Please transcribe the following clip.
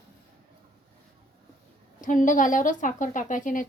थंड झाल्यावरच साखर टाकायची, नाही.